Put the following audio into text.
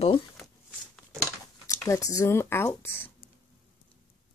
Let's zoom out.